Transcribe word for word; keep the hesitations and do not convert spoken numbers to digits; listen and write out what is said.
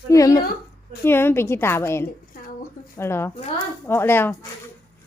นี่มันนี่มันเป็นขี้ตาบ่เอ็น เขา อ๋อเหรอ อ๋อแล้ว